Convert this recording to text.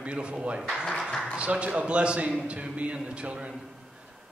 Beautiful wife. Such a blessing to me and the children.